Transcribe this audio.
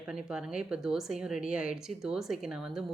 பண்ணி பாருங்கள். இப்போ தோசையும் ரெடி ஆகிடுச்சு. தோசைக்கு நான் வந்து